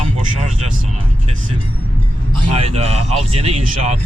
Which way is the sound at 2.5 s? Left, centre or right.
Centre.